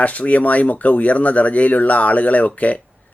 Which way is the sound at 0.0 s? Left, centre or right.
Left.